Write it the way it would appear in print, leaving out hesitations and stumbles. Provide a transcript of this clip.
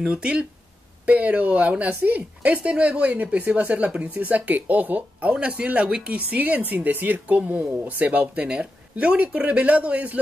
Inútil, pero aún así, este nuevo NPC va a ser la princesa que, ojo, aún así en la wiki siguen sin decir cómo se va a obtener. Lo único revelado es lo